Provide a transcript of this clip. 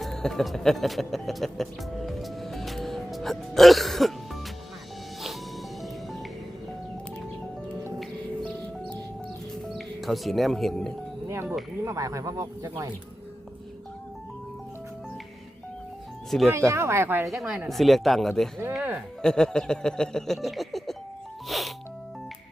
เขาสีแนมเห็นเนี่ย แนมโดดนี่มาบ่ายข่อยว่าบอกจักหน่อย สิเรียกตั้ง ยาวบ่ายข่อยเลยจักหน่อยนั่นน่ะ สิเรียกตั้งกันดิ เออ